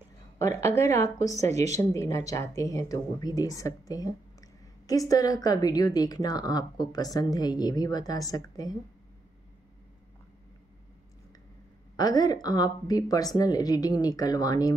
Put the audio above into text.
और अगर आप कुछ सजेशन देना चाहते हैं तो वो भी दे सकते हैं। किस तरह का वीडियो देखना आपको पसंद है ये भी बता सकते हैं। अगर आप भी पर्सनल रीडिंग निकलवाने